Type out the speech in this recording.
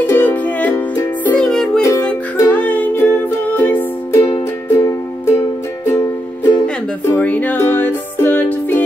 You can sing it with a cry in your voice. And before you know it, start to feel.